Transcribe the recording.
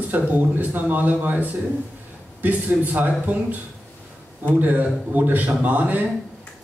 Verboten ist normalerweise, bis zu dem Zeitpunkt, wo der Schamane